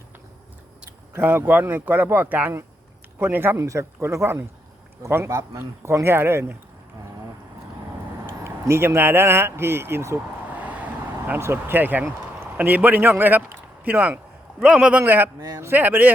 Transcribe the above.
ครับ ก่อนละพ่อกลาง คนในค่ำสกลนครนี่ ของ ต้นฉบับมัน ของแท้เลยนี่ อ๋อ มีจำหน่ายแล้วนะฮะ ที่อิ่มสุข อาหารสดแช่แข็ง อันนี้บ่ได้ย่องเลยครับ พี่น้อง ลองมาเบิ่งเลยครับ แม่น แซ่บไปดิ